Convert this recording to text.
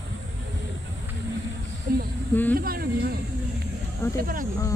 엄마, 해바라기야. 어디? 해바라기.